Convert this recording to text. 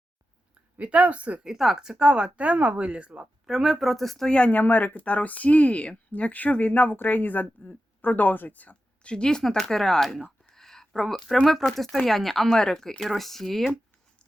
Вітаю всіх! І так, цікава тема вилізла. Пряме протистояння Америки та Росії, якщо війна в Україні продовжиться. Чи дійсно таке реально? Пряме протистояння Америки і Росії.